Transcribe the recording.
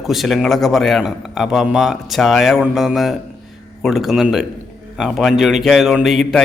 കുശലങ്ങളൊക്കെ പറയാണ്. അപ്പോൾ അമ്മ ചായ കൊണ്ടുവന്ന് കൊടുക്കുന്നുണ്ട്. അപ്പോൾ 5 മണിക്കായതുകൊണ്ട് ഈ